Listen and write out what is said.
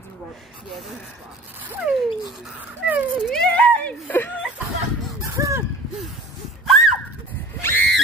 Yeah, this is fun.